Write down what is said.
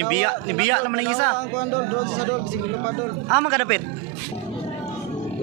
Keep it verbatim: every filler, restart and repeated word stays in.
Nibiya, nibiya naman ang isa. Ang kuan dol, drone sa dol, bisig lupad dol. Ah, magkadapit.